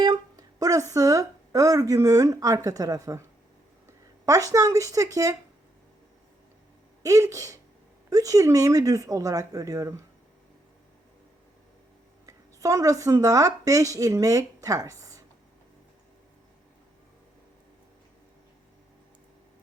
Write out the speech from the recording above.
Burası örgümün arka tarafı. Başlangıçtaki ilk 3 ilmeğimi düz olarak örüyorum. Sonrasında 5 ilmek ters.